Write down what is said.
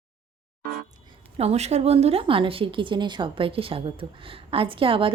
নমস্কার বন্ধুরা, মানসীর কিচেনে সবাইকে স্বাগত। আজকে আবার।